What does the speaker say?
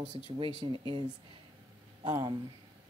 Situation is